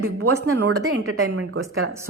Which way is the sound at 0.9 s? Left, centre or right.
Right.